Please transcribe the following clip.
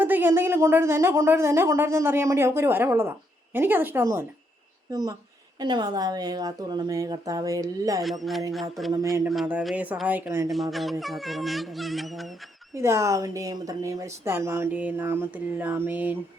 എന്തെങ്കിലും കൊണ്ടുവരുന്നത് എന്നെ കൊണ്ടുവരുന്നത് എന്നെ കൊണ്ടുവരുന്നതെന്ന് അറിയാൻ വേണ്ടി അവൾക്കൊരു വരവുള്ളതാണ്. എനിക്കതിഷ്ടമൊന്നുമല്ല. ചുമ്മാ എന്റെ മാതാവേ കാത്തുകൊള്ളണമേ, കർത്താവേ എല്ലാ അയൽവക്കക്കാരെയും കാത്തുകൊള്ളണമേ, എന്റെ മാതാവേ സഹായിക്കണേ, എന്റെ മാതാവേ കാത്തുകൊള്ളണമേ, എന്റെ മാതാവേ. പിതാവിന്റെയും പുത്രന്റെയും പരിശുദ്ധാത്മാവിന്റെയും നാമത്തിൽ ആമേൻ.